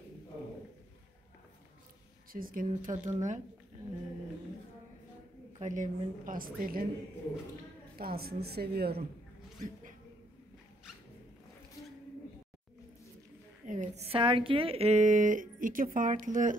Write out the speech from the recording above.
Çizginin tadını, kalemin, pastelin dansını seviyorum. Evet, sergi iki farklı